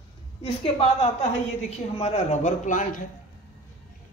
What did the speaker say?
इसके बाद आता है ये देखिए हमारा रबर प्लांट है।